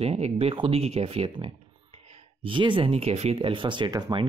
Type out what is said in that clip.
हैं, एक बेखुदी की कैफियत में। ये ज़हनी कैफियत alpha state of mind.